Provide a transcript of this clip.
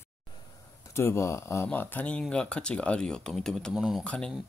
例えば、他人が価値があるよと認めたものの金。